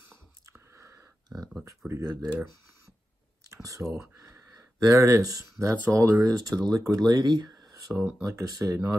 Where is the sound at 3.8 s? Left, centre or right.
Centre.